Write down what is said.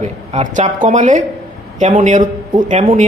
আর চাপ কমালে অ্যামোনিয়ার।